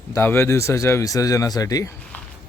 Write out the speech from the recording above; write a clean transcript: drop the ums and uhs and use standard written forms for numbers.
10व्या दिवसाच्या विसर्जनासाठी.